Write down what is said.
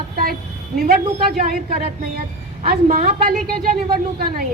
मागतायत, निवडणुका जाहीर करत नाही आहेत. आज महापालिकेच्या निवडणुका नाही.